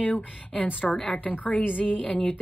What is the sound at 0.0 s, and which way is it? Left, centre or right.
A woman's voice, left.